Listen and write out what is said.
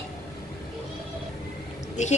देखिए।